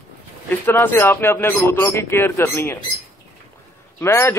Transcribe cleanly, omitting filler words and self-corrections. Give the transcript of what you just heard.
इस तरह से आपने अपने कबूतरों की केयर करनी है। मैं।